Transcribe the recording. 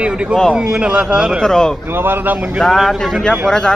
उदैखौ बुंहोना लाखा आरो। नंगौथ' र'। नङाबा आरो दा मोनगोन। दा टेनसन गैया, बरा।